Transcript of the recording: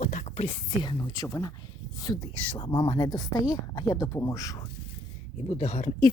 Отак пристігнуть, щоб вона сюди йшла. Мама не достає, а я допоможу. І буде гарно. І